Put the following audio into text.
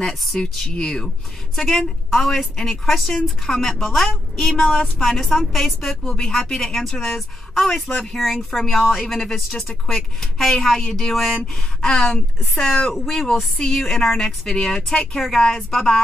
That suits you. So again, always any questions, comment below, email us, find us on Facebook. We'll be happy to answer those. Always love hearing from y'all, even if it's just a quick, hey, how you doing? So we will see you in our next video. Take care, guys. Bye-bye.